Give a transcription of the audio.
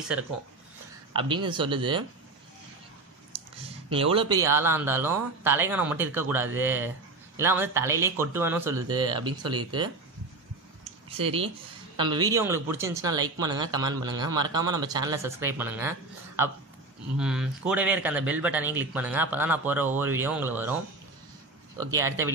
இருக்கும் அப்படின்னு சொல்லுது. நீ எவ்வளோ பெரிய ஆளாக இருந்தாலும் தலைகணம் மட்டும் இருக்கக்கூடாது, இல்லை வந்து தலையிலே கொட்டுவேனும் சொல்லுது அப்படின்னு சொல்லியிருக்கு. சரி, நம்ம வீடியோ உங்களுக்கு பிடிச்சிருந்துச்சுன்னா லைக் பண்ணுங்கள், கமெண்ட் பண்ணுங்கள், மறக்காமல் நம்ம சேனலை சப்ஸ்கிரைப் பண்ணுங்கள். கூடவே இருக்க அந்த பெல் பட்டனையும் கிளிக் பண்ணுங்கள். அப்போ தான் நான் போடுற ஒவ்வொரு வீடியோ உங்களுக்கு வரும். ஓகே, அடுத்த வீடியோ.